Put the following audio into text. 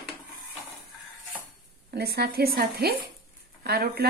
અને સાથે સાથે આ રોટલા.